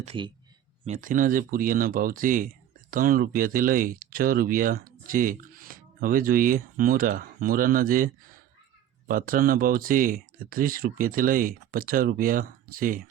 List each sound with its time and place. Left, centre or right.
0.0 s speech: centre